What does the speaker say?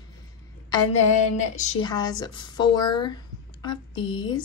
And then she has 4 of these.